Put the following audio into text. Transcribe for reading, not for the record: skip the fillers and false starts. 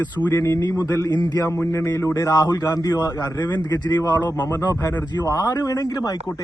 സൂര്യൻ ഇനി മുതൽ ഇന്ത്യ മുന്നണിയിലൂടെ രാഹുൽ ഗാന്ധിയോ അരവിന്ദ് കെജ്രിവാളോ മമതാ ബാനർജിയോ ആര് വേണമെങ്കിലും ആയിക്കോട്ടെ.